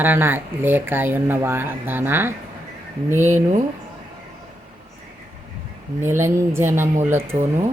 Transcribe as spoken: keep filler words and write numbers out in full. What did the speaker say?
లేకయున్నదానా, నేను నీలాంజనములతోను.